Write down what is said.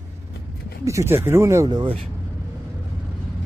حبيتو تاكلونا ولا واش؟